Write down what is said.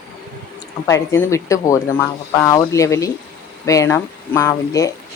പഴത്തിൽ നിന്ന് വിട്ടു പോരുത് മാവ്. അപ്പോൾ ആ ഒരു ലെവലിൽ വേണം മാവിന്റെ.